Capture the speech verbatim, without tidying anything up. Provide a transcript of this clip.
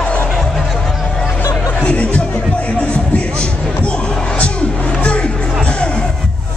We didn't come to play in this bitch. One, two, three. Uh.